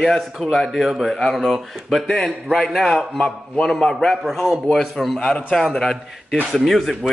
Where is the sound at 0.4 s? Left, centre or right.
Centre.